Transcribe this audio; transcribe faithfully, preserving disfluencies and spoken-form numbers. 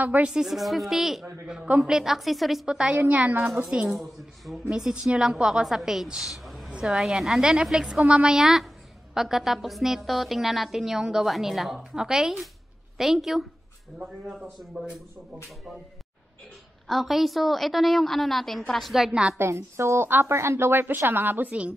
Versys six fifty, complete accessories po tayo niyan, mga busing. Message nyo lang po ako sa page. So, ayan. And then, i-flex ko mamaya. Pagkatapos nito, tingnan natin yung gawa nila. Okay? Thank you. Okay, so ito na yung ano natin, crash guard natin. So, upper and lower po siya, mga busing.